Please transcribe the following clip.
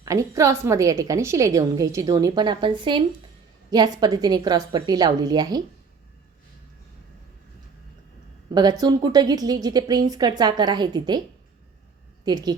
आणि क्रॉसमध्ये या ठिकाणी शिलाई देऊन घ्यायची. दोन्ही पण आपण सेम ह्याच पद्धतीने क्रॉसपट्टी लावलेली आहे. बघा, चून कुठं घेतली, जिथे प्रिन्स कटचा आकार आहे तिथे तिरकी.